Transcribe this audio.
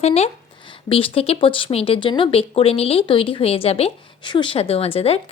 ওভেনে 20 থেকে 25 মিনিটের জন্য বেক করে নিলেই তৈরি হয়ে যাবে সুস্বাদু মজাদার।